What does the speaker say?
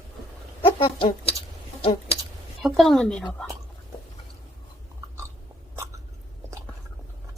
혓바닥 내밀어봐.